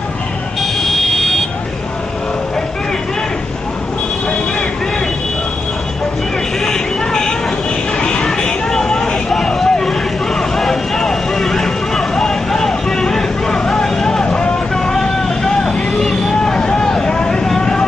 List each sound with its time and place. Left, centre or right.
6.6 s vehicle: centre
8.0 s a sound: left
8.3 s vehicle: centre
16.5 s vehicle: centre